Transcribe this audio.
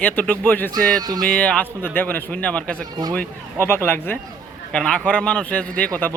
এতটুকু বসেছে তুমি আজ পর্যন্ত দেখো না, শুনে আমার কাছে খুবই অবাক লাগছে। কারণ আখড়ার মানুষে যদি এই কথা।